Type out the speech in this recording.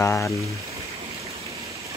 Dan.